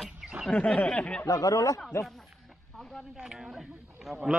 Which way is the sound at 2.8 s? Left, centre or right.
Centre.